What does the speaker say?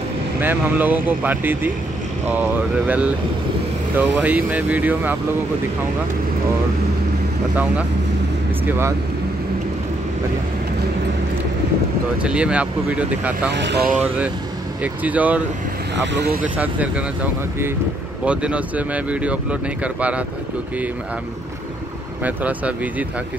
Ma'am हम लोगों को पार्टी दी और तो वही मैं वीडियो में आप लोगों को दिखाऊंगा और बताऊंगा इसके बाद। बढ़िया, तो चलिए मैं आपको वीडियो दिखाता हूँ। और एक चीज़ और आप लोगों के साथ शेयर करना चाहूँगा कि बहुत दिनों से मैं वीडियो अपलोड नहीं कर पा रहा था क्योंकि मैं थोड़ा सा बिजी था।